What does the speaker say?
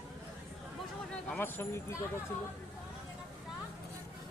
আমার সঙ্গে কি কথা ছিল?